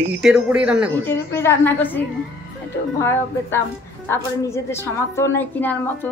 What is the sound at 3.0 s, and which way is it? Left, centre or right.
Speech, centre.